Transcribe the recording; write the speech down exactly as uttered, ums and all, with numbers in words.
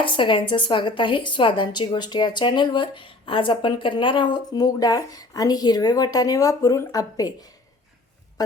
सगळ्यांचं स्वागत आहे स्वादांची गोष्ट या चॅनलवर. आज आपण करणार आहोत मूग डाळ आणि हिरवे वाटाणे वापरून आप्पे.